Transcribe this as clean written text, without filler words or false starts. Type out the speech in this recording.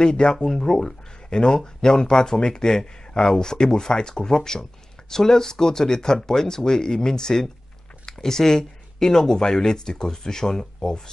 Their own role, yu no, their own part fɔ mek dɛn ebul fɛt kɔrɔpshɔn. So let's go to the third point, we i min se, i se i nɔ go violate the constitution of